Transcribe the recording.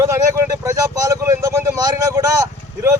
అనేక ప్రజా పాలకులు ఎంతమంది మారినా కూడా ఈరోజు.